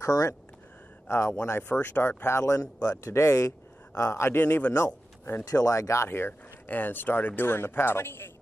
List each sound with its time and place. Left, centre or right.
0.0 s speech: left
1.0 s speech: left
1.6 s speech: left
2.2 s a man's voice: left
4.0 s a man's voice: left
4.4 s speech: left
4.7 s speech: left
6.0 s speech: left
7.4 s a man's voice: left